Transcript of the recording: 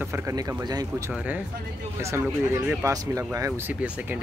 सफ़र करने का मज़ा ही कुछ और है। ऐसे हम लोग को ये रेलवे पास मिला हुआ है, उसी पे सेकेंड।